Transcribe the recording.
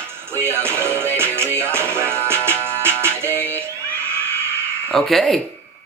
We are good, baby, we are riding. Okay.